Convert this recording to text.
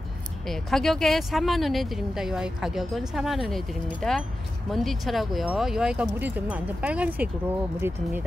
네, 가격에 4만원 해드립니다. 이 아이 가격은 4만원 해드립니다. 먼디처라고요. 이 아이가 물이 들면 완전 빨간색으로 물이 듭니다.